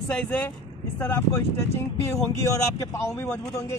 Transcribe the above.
Exercise है। इस तरह आपको स्ट्रेचिंग भी होंगी और आपके पाँव भी मजबूत होंगे।